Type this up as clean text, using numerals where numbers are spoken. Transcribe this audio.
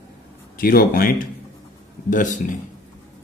0.10ને.